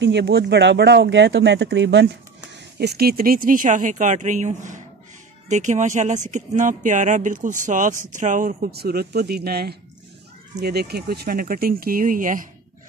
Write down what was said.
ये बहुत बड़ा बड़ा हो गया है, तो मैं तकरीबन इसकी इतनी इतनी शाखें काट रही हूँ। देखिए माशाल्लाह से कितना प्यारा, बिल्कुल साफ़ सुथरा और ख़ूबसूरत पुदीना है। ये देखें, कुछ मैंने कटिंग की हुई है।